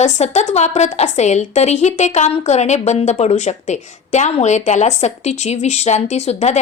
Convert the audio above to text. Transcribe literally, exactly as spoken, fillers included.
सतत वापरत असेल तरीही ते काम करणे बंद पडू शकते. त्यामुळे त्याला सक्तीची विश्रांती सुद्धा.